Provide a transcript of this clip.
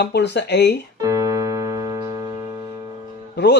Example sa A, root.